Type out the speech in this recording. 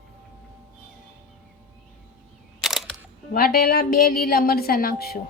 વાટેલા 2 લીલા મરચાં નાખશું.